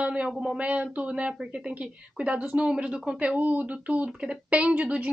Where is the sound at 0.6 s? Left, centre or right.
Right.